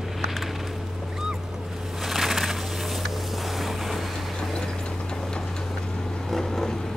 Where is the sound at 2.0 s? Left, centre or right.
Centre.